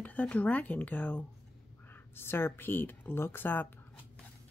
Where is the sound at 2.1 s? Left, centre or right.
Left.